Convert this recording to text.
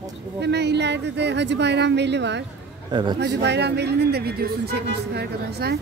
Hemen ileride de Hacı Bayram Veli var. Evet. Hacı Bayram Veli'nin de videosunu çekmiştik arkadaşlar.